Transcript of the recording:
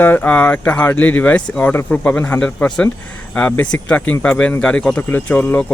একটা hardly device, waterproof পাবেন 100%, basic tracking পাবেন, গাড়ি কত কিলো চললো,